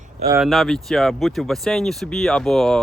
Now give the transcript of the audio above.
Навіть бути в басейні собі або.